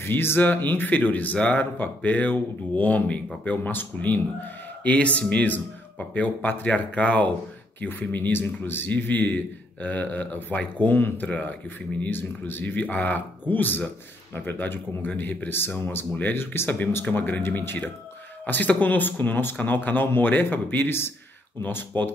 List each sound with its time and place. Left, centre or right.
0.1 s speech: left
12.1 s speech: left
16.1 s speech: left